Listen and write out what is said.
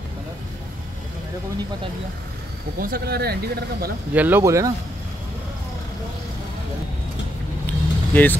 Colour तो मेरे को भी नहीं पता दिया। वो कौन सा कलर है इंडिकेटर का भला? येलो बोले ना। ये।